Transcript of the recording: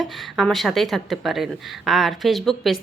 আমার সাথেই থাকতে পারেন। আর ফেসবুক পেজ।